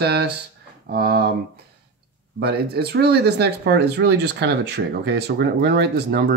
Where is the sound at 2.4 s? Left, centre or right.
Right.